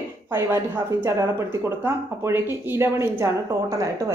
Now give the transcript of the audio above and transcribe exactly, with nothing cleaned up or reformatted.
Five and half inch അടയാളപ്പെടുത്തി കൊടുക്കാം. അപ്പോഴേക്ക് ഇലവൺ ഇഞ്ചാണ് ടോട്ടലായിട്ട് വരുന്നത്.